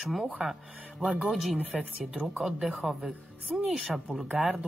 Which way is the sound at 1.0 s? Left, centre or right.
Right.